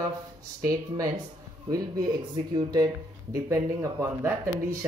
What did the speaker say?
Of statements will be executed depending upon the condition.